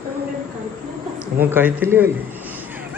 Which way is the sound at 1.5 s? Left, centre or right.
Centre.